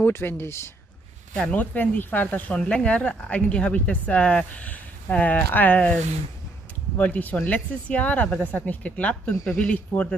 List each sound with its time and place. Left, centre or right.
0.0 s speech: left
1.3 s speech: centre
7.0 s speech: left